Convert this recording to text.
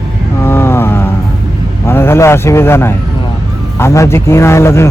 মানে তাহলে অসুবিধা নাই। আমি ভাবছি কি না এলে তুমি।